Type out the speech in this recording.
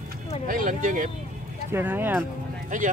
Thấy lệnh chưa Nghiệp? Chưa thấy anh. Thấy chưa?